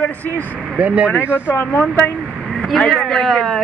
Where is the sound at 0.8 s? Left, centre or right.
Centre.